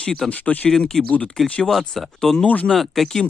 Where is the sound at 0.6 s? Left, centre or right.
Centre.